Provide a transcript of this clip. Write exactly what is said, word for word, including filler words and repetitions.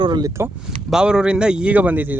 ಬಾವರೂರಲ್ಲಿತ್ತು. ಬಾವರೂರಿಂದ ಈಗ ಬಂದಿದ್ದು.